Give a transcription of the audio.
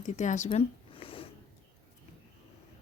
দিতে আসবেন।